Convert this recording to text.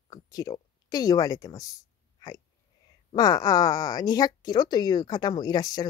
キロって言われてます。はい。まあ、200キロという方もいらっしゃる。